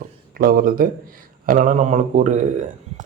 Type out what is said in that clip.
வருது. அதனால் நம்மளுக்கு ஒரு.